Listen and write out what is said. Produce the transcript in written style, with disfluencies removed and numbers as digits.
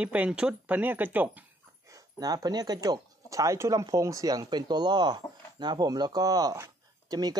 นี่เป็นชุดพะเนียดกระจก นะพะเนียดกระจกใช้ชุดลำโพงเสียงเป็นตัวล่อนะผมแล้วก็ จะมี